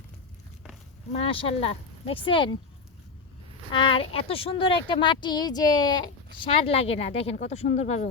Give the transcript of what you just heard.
মাশাল্লাহ, দেখছেন? আর এত সুন্দর একটা মাটি যে সার লাগে না, দেখেন কত সুন্দরভাবে।